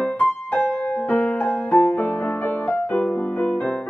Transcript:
(no speech)